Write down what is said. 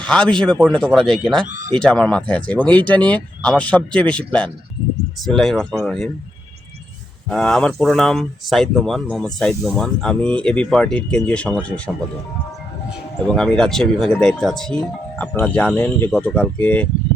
Hub হিসেবে পরিণত করা যায় কিনা, এটা আমার মাথায় আছে এবং এইটা নিয়ে আমার সবচেয়ে বেশি প্ল্যান। বিসমিল্লাহির রহমানির রহিম। আমার পুরো নাম সাইদ নোমান, মোহাম্মদ সাইদ নোমান। আমি এবি পার্টির কেন্দ্রীয় সাংগঠনিক সম্পাদক এবং আমি রাজশাহী বিভাগের দায়িত্বে আছি। আপনারা জানেন যে গতকালকে